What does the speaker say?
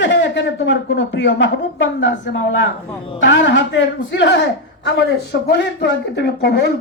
এখানে তোমার কোন প্রিয় মাহবুব বান্দা আছে মাওলা, তার হাতের উসিলায় আমাদের সকলের দোয়াকে তুমি কবুল।